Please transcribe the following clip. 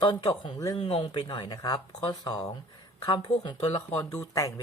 ตอนจบของเรื่องงงไปหน่อยนะครับ ข้อ 2 คำพูดของตัวละครดูแต่งไป